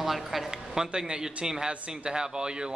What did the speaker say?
A lot of credit. One thing that your team has seemed to have all year